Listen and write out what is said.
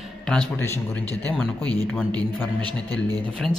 Transportation గురించి అయితే మనకు ఎటువంటి ఇన్ఫర్మేషన్ అయితే లేదు ఫ్రెండ్స్.